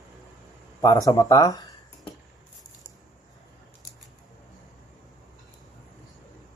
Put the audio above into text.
Para sa mata.